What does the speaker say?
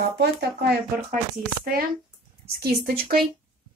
Лапа такая бархатистая, с кисточкой.